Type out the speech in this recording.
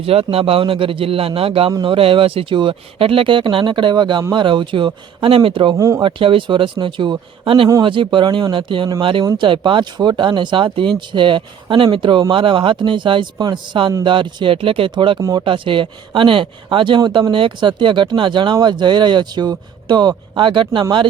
ગુજરાતના ભાવનગર જિલ્લાના ગામનો રહેવાસી છું, એટલે કે એક નાનકડા એવા ગામમાં રહું છું. અને મિત્રો, હું 28 વર્ષનો છું અને હું હજી પરણ્યો નથી અને મારી ઊંચાઈ 5 ફૂટ અને 7 ઇંચ છે. અને મિત્રો, મારા હાથની સાઇઝ પણ શાનદાર છે, એટલે કે થોડાક મોટા છે. અને આજે હું તમને એક સત્ય ઘટના જણાવવા જઈ રહ્યો છું. તો આ ઘટના મારી